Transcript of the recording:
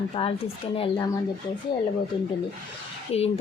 పాలు తీసుకొని వెళ్దామని చెప్పేసి వెళ్ళబోతుంటుంది. ఇంత.